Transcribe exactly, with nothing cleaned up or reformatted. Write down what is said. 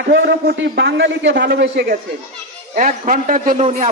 আঠারো কোটি বাঙালিকে ভালোবেসে গেছেন। এক ঘন্টার জন্য উনি।